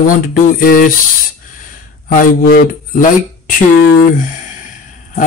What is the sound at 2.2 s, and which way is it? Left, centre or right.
Speech, left.